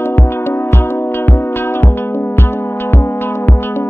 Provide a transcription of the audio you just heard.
(no speech)